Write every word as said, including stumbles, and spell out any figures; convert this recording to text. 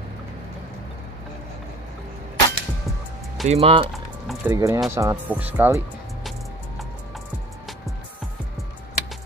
lima, triggernya sangat empuk sekali.